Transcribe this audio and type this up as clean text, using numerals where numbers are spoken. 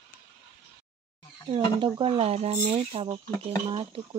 Rondok gola ranwi tabuk hinkhe ma tuku.